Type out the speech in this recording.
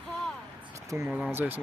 Tung ma lang zai.